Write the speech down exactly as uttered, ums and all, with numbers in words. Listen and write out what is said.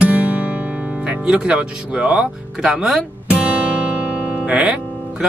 네, 이렇게 잡아주시고요. 그 다음은 네, 그 다음.